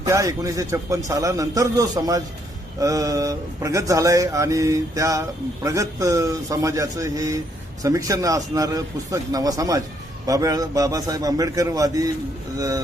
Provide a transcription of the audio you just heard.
त्या 1956 सालानंतर जो समाज प्रगत झालाय आणि त्या प्रगत समाजाचं हे समीक्षण असणारं पुस्तक नवा समाज, बाबासाहेब आंबेडकरवादी.